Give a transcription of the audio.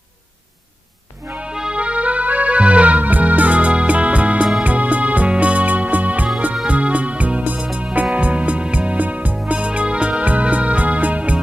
(no speech)